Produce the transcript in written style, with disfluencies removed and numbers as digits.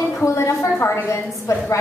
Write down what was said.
Cool enough for cardigans, but